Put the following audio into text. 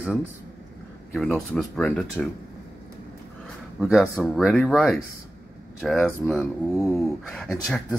Giving those to Miss Brenda too. We got some ready rice. Jasmine, ooh. And check this.